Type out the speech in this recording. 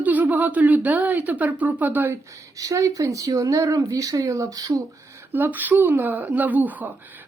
Дуже багато людей тепер пропадають. Ще й пенсіонерам вішає лапшу. Лапшу на вуха.